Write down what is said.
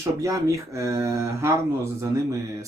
Щоб я міг гарно за ними.